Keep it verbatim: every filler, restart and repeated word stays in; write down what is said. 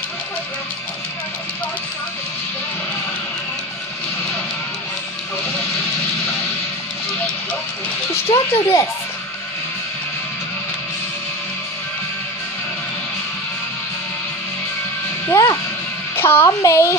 Destructo Disc. Yeah. Kamehameha.